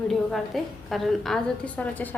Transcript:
Video काढते, कारण आज होती स्वराच्या.